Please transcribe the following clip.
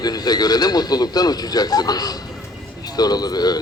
Gördüğünüze göre de mutluluktan uçacaksınız. İşte oraları öyle.